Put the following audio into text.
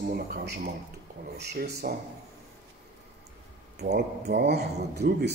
Samo nakažemo okoli ušesa. Pol pa v drugi.